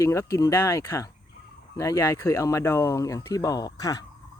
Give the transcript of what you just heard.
ริงๆแล้วกินได้ค่ะ นะยายเคยเอามาดองอย่างที่บอกค่ะ